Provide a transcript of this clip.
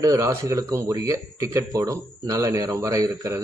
ராசிகளுக்கும் உரிய டிக்கெட் போடும் நல்ல நேரம் வர இருக்கிறது.